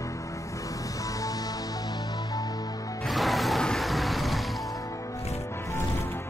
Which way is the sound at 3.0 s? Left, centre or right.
Centre.